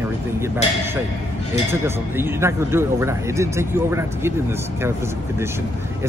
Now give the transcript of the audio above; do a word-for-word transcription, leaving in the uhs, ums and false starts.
Everything, get back in shape. It took us, you're not gonna do it overnight. It didn't take you overnight to get in this kind of physical condition. It